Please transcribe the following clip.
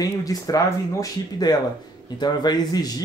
Tem o destrave no chip dela. Então ele vai exigir.